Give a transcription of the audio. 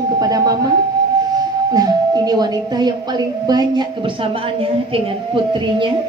Kepada mama. Nah, ini wanita yang paling banyak kebersamaannya dengan putrinya.